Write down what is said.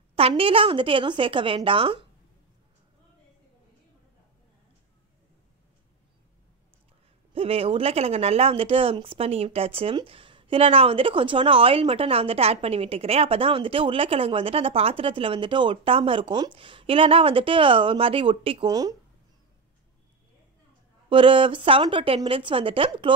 தண்ணியெலாம் வந்துட்டு எதுவும் சேர்க்க வேண்டாம். உருளைக்கிழங்கு நல்லா வந்துட்டு மிக்ஸ் பண்ணி விட்டாச்சு. இதில் நான் வந்துட்டு கொஞ்சோண்டு ஆயில் மட்டும் நான் வந்துட்டு ஆட் பண்ணி விட்டுக்கிறேன். அப்போ தான் வந்துட்டு உருளைக்கிழங்கு வந்துட்டு அந்த பாத்திரத்தில் வந்துட்டு ஒட்டாமல் இருக்கும். இல்லைன்னா வந்துட்டு ஒரு மாதிரி ஒட்டிக்கும். ஒரு 7 to 10 minutes வந்துட்டு க்ளோஸ்.